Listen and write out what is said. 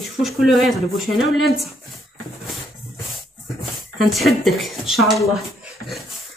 نشوفوا شكون اللي غيغلب، واش أنا ولا انت. غنتحدك ان شاء الله.